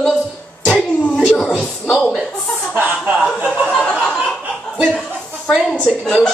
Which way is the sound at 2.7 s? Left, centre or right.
Right.